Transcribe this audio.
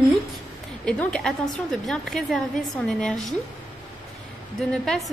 Et donc attention de bien préserver son énergie, de ne pas se